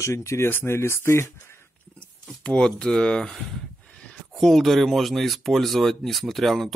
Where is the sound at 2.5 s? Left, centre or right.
Centre.